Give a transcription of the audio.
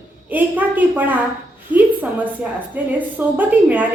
एकाकीपणा हीच समस्या असलेले सोबती मिळाले.